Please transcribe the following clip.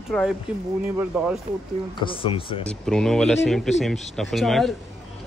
Tribe की बू नहीं बर्दाश्त होती है। कसम से। ब्रूनो वाला same to same snuffle mat.